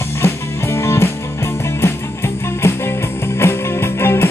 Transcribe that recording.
(no speech)